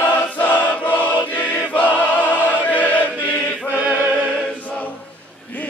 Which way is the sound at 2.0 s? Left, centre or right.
Left.